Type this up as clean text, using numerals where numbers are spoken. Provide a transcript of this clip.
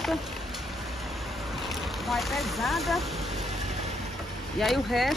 Vai pesada. E aí o resto.